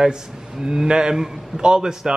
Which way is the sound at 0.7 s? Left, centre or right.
Right.